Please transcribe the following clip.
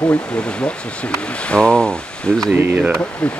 Point where there's lots of seals. Oh, is he?